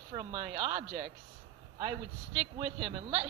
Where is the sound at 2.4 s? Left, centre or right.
Centre.